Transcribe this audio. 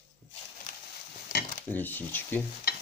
Лисички.